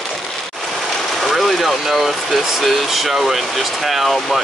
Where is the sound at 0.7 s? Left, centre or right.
Centre.